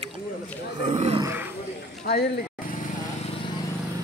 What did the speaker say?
ಇರಲಿ.